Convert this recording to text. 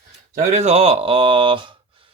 자, 그래서